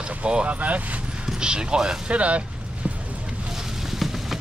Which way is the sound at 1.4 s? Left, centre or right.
Right.